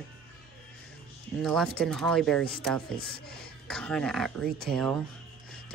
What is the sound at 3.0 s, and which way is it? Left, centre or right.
Speech, left.